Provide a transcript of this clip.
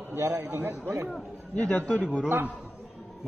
Jarak itu kan sekolah. Ini jatuh di gurun.